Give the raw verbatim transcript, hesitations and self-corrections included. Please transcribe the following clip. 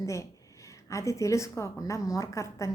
అది తెలుసుకోకుండా మూర్ఖత్వం.